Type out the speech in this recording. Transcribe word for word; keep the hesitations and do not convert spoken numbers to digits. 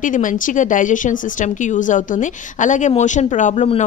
ఇది మంచిగా డైజెషన్ సిస్టమ్కి యూజ్ అవుతుంది. అలాగే మోషన్ ప్రాబ్లం ఉన్న